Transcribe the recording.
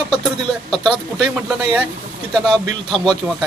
पत्र दिलंय, पत्रात कुठेही म्हटलं नाही आहे की त्यांना बिल थांबवा किंवा काय.